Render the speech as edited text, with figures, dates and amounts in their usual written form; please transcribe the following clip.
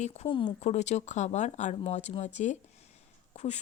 খুব মুখরোচক খাবার আর মচমচে, খুব।